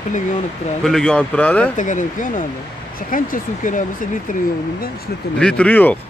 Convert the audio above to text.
Pilik yonib turadi. Pilik yonib turadi. Katta горелка yonadi. O'sha qancha suv kerak bo'lsa, litri yo'q bunda ishlatiladi. Litri yo'q.